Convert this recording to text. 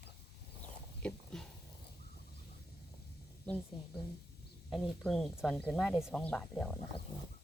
เบิ่งสิเบิ่ง อันนี้เพิ่งสอนขึ้นมาได้2 บาทแล้วนะคะพี่น้อง